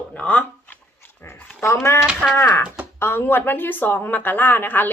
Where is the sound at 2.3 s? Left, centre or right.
Left.